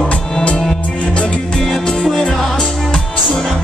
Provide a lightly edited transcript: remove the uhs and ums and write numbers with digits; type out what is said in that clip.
A que un día tú fueras.